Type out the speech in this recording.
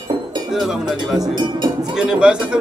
Tena ba muna libasi. Zikene mbayo sasa.